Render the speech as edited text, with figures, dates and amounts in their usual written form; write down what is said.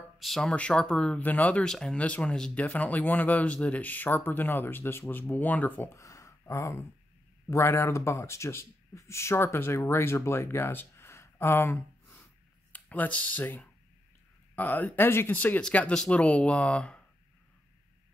Some are sharper than others, and this one is definitely one of those that is sharper than others. This was wonderful. Right out of the box, just sharp as a razor blade, guys. Let's see. As you can see, it's got this little